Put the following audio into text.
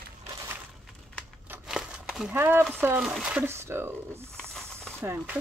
We have some crystals. And